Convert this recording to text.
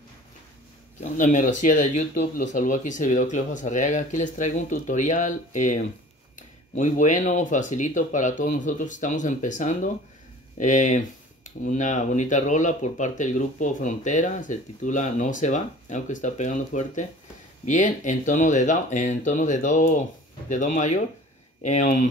¿Qué onda, mi racilla de YouTube? Los saludo aquí, servidor Cleofas Arriaga. Aquí les traigo un tutorial muy bueno, facilito para todos nosotros que estamos empezando. Una bonita rola por parte del grupo Frontera, se titula No se va, aunque está pegando fuerte. Bien, en tono de do mayor.